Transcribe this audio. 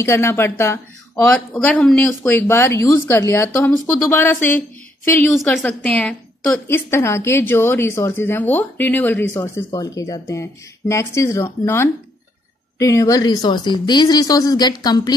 करना पड़ता, और अगर हमने उसको एक बार यूज कर लिया तो हम उसको दोबारा से फिर यूज कर सकते हैं। तो इस तरह के जो रिसोर्सेज हैं वो renewable resources call किए जाते हैं। Next is non renewable resources. These resources get complete।